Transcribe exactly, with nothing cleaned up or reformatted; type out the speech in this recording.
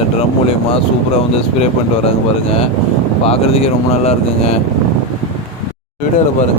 Drum மூலியமாக சூப்பராக வந்து ஸ்ப்ரே பண்ணிட்டு வராங்க பாருங்கள். பார்க்குறதுக்கே ரொம்ப நல்லா இருக்குங்க. வீடியோவில் பாருங்கள்.